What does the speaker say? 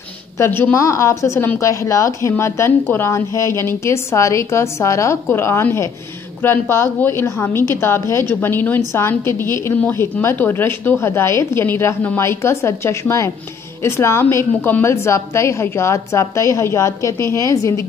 तर्जुमा आप सल्लम का अखलाक हिम्मतन कुरान है, यानी कि सारे का सारा कुरान है। कुरान पाक वो इल्हामी किताब है जो बनी नौ इंसान के लिए इल्म व हिकमत और रश्द व हदायत यानी रहनुमाई का सरचश्मा है। इस्लाम एक मुकम्मल ज़ाब्ता हयात, ज़ाब्ता हयात कहते हैं ज़िंदगी।